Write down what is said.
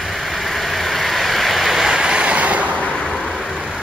(no speech)